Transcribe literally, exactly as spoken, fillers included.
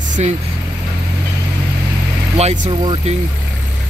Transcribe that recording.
Sink. Lights are working.